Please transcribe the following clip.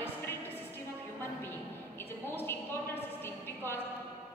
Respiratory system of human being is the most important system because